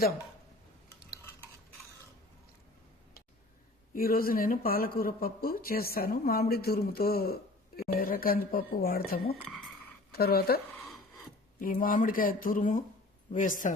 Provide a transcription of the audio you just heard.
ఈరోజు నేను పాలకూర పప్పు చేస్తాను. మామిడి తురుముతో ఎర్ర కందిపప్పు వాడతాము. తర్వాత ఈ మామిడికాయ తురుము వేస్తాను.